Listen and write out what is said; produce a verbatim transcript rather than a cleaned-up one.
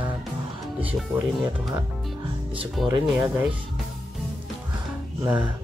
Disyukurin ya Tuhan, disyukurin ya guys. Nah.